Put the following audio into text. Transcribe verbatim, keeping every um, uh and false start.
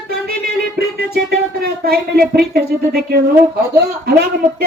ತಂದೆ ಮೇಲೆ ಪ್ರೀತಿ ಹೆಚ್ಚೈತೆ, ತಾಯಿ ಮೇಲೆ ಪ್ರೀತಿ ಹೆಚ್ಚುತ್ತದೆ ಕೇಳು. ಹೌದು. ಅವಾಗ ಮುತ್ತೆ.